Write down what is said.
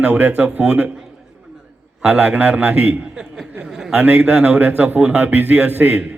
नवऱ्याचा फोन हा लागणार नाही, अनेकदा नवऱ्याचा फोन हा बिझी असेल.